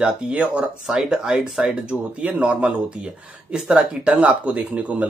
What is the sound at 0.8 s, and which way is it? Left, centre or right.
Speech, centre.